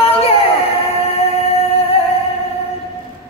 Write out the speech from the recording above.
Yeah.